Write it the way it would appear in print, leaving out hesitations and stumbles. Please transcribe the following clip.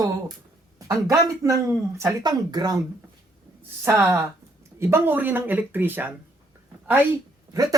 Ang gamit ng salitang ground sa ibang uri ng electrician ay